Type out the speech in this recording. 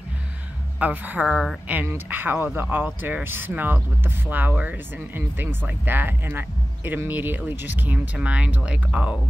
of her and how the altar smelled with the flowers and things like that. And it immediately just came to mind, like, oh,